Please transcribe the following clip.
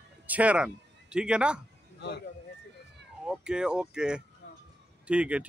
6 run, ठीक है ना? ओके ओके, ठीक है।